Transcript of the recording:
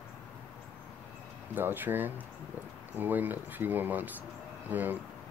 Valtran. But we're waiting a few more months for him.